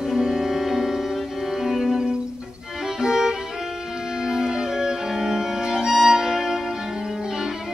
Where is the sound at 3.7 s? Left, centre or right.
Centre.